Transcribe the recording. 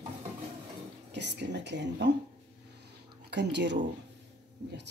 كاس الماء العنبه وكنديروا.